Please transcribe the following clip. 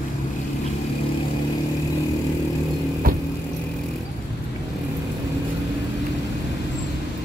(no speech)